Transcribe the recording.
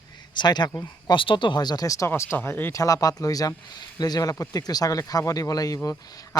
চাই থাকোঁ। কষ্টটো হয়, যথেষ্ট কষ্ট হয়। এই ঠেলা পাত লৈ যাম, লৈ যাই পেলাই প্ৰত্যেকটো ছাগলীক খাব দিব লাগিব।